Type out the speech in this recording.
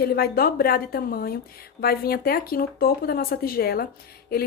Ele vai dobrar de tamanho, vai vir até aqui no topo da nossa tigela. Ele